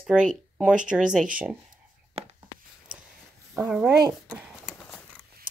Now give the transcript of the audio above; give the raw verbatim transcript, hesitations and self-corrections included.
Great moisturization. All right.